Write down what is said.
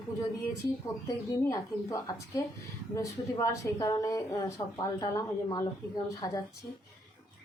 পুজো দিয়েছি প্রত্যেক দিনই, আর কিন্তু আজকে বৃহস্পতিবার, সেই কারণে সব পাল্টালাম। ওই যে মা লক্ষ্মীকে আমি সাজাচ্ছি।